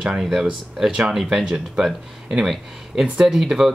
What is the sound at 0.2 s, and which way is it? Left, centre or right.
Speech, centre.